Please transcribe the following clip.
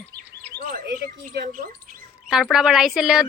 ও, এটা কি জল গো? তারপর আবার রাইসের লেয়ার।